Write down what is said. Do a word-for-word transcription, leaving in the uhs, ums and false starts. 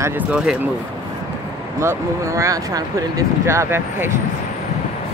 I just go ahead and move. I'm up moving around trying to put in different job applications.